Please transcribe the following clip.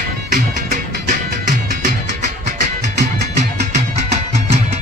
(no speech)